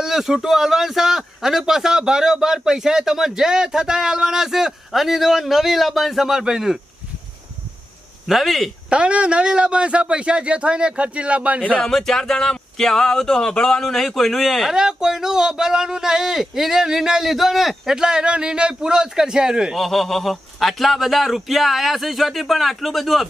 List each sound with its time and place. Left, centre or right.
0.0 s a man's voice: centre
8.3 s speech: centre
8.8 s a man's voice: right
11.8 s speech: centre
14.7 s a man's voice: centre
19.7 s speech: centre